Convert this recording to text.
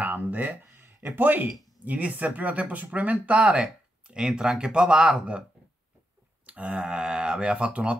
Grande. E poi inizia il primo tempo supplementare, entra anche Pavard, aveva fatto un